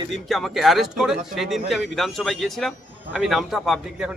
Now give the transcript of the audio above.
যেদিনকে আমাকে অ্যারেস্ট করে সেই দিনকে আমি বিধানসভায় গিয়েছিলাম। আমি নামটা পাবলিকলি এখন।